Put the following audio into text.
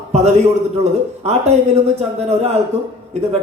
പദവി കൊടുത്തിട്ടുള്ളത്. ആ ടൈമിലൊന്നും ചന്ദന ഒരാൾക്കും ഇത്.